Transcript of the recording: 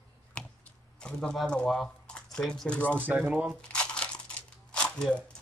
Haven't done that in a while. Same city, wrong The second one? Yeah.